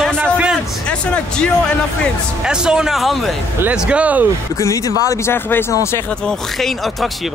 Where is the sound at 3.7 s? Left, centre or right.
Centre.